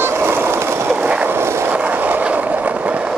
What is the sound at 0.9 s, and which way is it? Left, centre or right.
Skateboard, right.